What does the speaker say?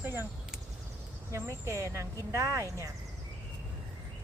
ก็ยังไม่แก่หนังกินได้เนี่ย